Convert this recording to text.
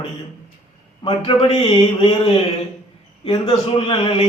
முடியும். மற்றபடி வேறு எந்த சூழ்நிலையிலையும்.